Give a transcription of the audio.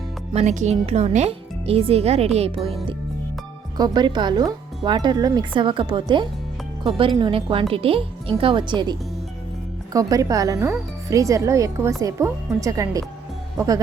మనకి ఇంట్లోనే ఈజీగా రెడీ అయిపోయింది. కొబ్బరి పాలు వాటర్లో మిక్స్ అవ్వకపోతే కొబ్బరి నూనె క్వాంటిటీ ఇంకా వచ్చేది. కొబ్బరి పాలను ఫ్రీజర్లో ఎక్కువసేపు ఉంచకండి. ఒక